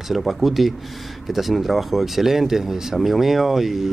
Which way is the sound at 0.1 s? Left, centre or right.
Centre.